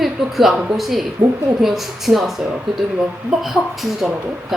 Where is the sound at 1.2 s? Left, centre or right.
Right.